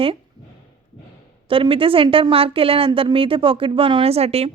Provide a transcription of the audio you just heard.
तर मी ते centre mark केल्यानंतर मी इथे पॉकेट बनवण्यासाठी.